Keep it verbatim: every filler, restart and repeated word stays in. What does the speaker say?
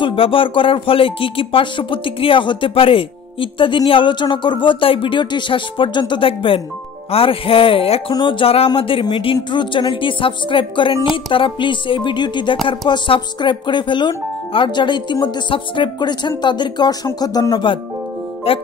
ব্যবহার করার ফলে কি কি পার্শ্ব প্রতিক্রিয়া হতে পারে ইত্যাদি নিয়ে আলোচনা করব, তাই ভিডিওটি শেষ পর্যন্ত দেখবেন। আর হ্যাঁ, এখনো যারা আমাদের made in true চ্যানেলটি সাবস্ক্রাইব করেননি তারা প্লিজ এই ভিডিওটি দেখার পর সাবস্ক্রাইব করে ফেলুন। আর যারা ইতিমধ্যে সাবস্ক্রাইব করেছেন তাদেরকে অসংখ্য ধন্যবাদ।